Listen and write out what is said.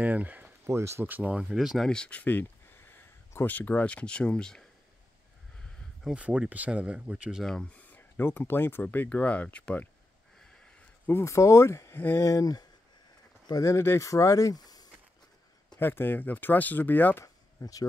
And boy, this looks long. It is 96 feet. Of course, the garage consumes 40% of it, which is no complaint for a big garage. But moving forward, and by the end of the day Friday, heck, the trusses will be up. It's